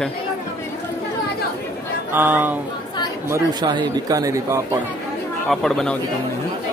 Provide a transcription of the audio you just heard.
આ મરુશાહી બિકાનેરી પાપડ બનાવતી કંપની છે.